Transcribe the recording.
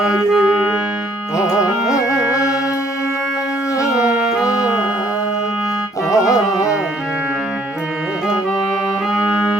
ఆ.